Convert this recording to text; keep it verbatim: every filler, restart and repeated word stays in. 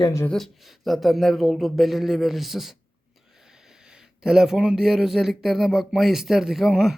İşkencedir. Zaten nerede olduğu belirli belirsiz. Telefonun diğer özelliklerine bakmayı isterdik ama.